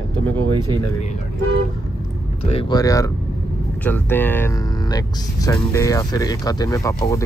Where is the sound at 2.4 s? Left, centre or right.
Left.